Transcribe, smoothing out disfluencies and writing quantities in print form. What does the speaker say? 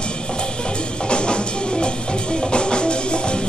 (no speech)